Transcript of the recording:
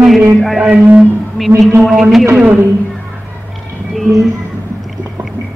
Late. I'm making only theory. Please.